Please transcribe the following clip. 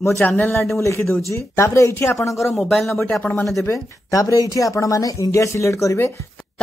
ମୋ ଚ୍ୟାନେଲ ନାଁଟି ମୁଁ ଲେଖିଦଉଛି। ତାପରେ ଏଇଠି ଆପଣଙ୍କର ମୋବାଇଲ ନମ୍ବରଟି ଆପଣମାନେ ଦେବେ। ତାପରେ ଏଇଠି ଆପଣମାନେ ଇଣ୍ଡିଆ ସିଲେକ୍ଟ କରିବେ।